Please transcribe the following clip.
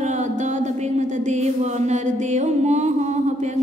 The the पे मात्रा देव, नरदेव। म ह ह पे।